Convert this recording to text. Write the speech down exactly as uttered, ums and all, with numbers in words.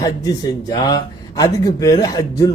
ஹஜ்ஜு செஞ்சா அதுக்கு பேரு ஹஜ்ஜுல்.